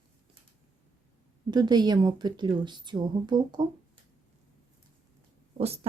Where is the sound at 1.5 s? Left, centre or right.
Centre.